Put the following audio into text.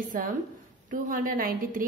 Sum 293.